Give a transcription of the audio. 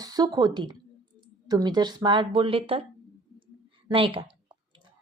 उत्सुक होतील तुम्ही जर स्मार्ट बोलले तर, नाही का?